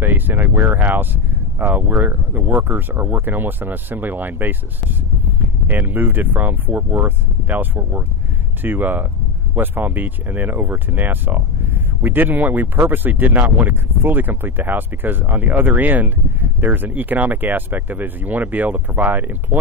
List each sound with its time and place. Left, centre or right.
0.0 s speech: right
5.7 s speech: right